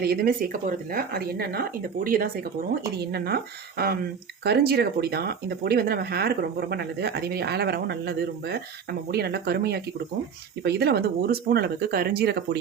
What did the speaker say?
எதுவுமே சேர்க்க போகிறதில்ல. அது என்னென்னா இந்த பொடியை தான் சேர்க்க போகிறோம். இது என்னென்னா கருஞ்சீரக பொடி தான். இந்த பொடி வந்து நம்ம ஹேருக்கு ரொம்ப ரொம்ப நல்லது. அதேமாதிரி ஆலோவேராவும் நல்லது, ரொம்ப நம்ம முடியை நல்லா கருமையாக்கி கொடுக்கும். இப்போ இதில் வந்து ஒரு ஸ்பூன் அளவுக்கு கருஞ்சீரக பொடி.